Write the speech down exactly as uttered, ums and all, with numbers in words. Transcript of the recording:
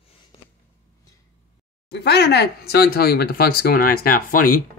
We find out that someone telling you what the fuck's going on, it's not funny.